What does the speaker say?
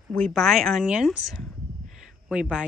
We buy onions, we buy